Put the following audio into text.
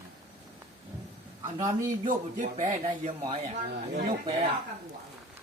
A'hnoi ni yopv mbu'ziex baeqc naaiv yie moix aqv, yopv baeqc.